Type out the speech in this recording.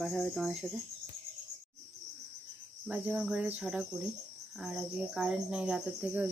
কথা হবে তোমাদের সাথে। বাজে এখন ঘড়িতে 6টা 20, আর আজকে কারেন্ট নেই রাতের থেকে, ওই।